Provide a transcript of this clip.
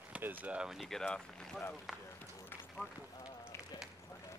Is when you get off at the top of Sierra 4. Okay.